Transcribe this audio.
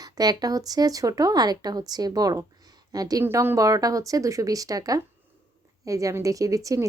তো একটা হচ্ছে ছোট আর একটা হচ্ছে বড়। টিংটং বড়টা হচ্ছে 220 টাকা। এই যে আমি দেখিয়ে দিচ্ছি।